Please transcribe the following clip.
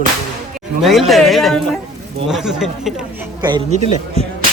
കരിഞ്ഞിട്ടില്ലേ?